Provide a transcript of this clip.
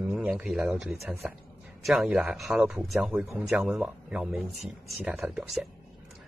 明年可以来到这里参赛。这样一来，哈勒普将会空降温网，让我们一起期待他的表现。